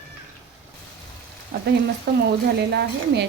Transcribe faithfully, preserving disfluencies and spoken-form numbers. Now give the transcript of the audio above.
आता हे मस्त मऊ झालेलं आहे. मी.